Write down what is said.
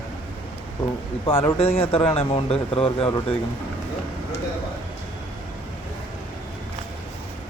ഇപ്പോൾ അലോട്ട് ചെയ്തെങ്കിൽ എത്രയാണ് എമൗണ്ട്? എത്ര പേർക്കാണ് അലോട്ട് ചെയ്തിരിക്കുന്നത്?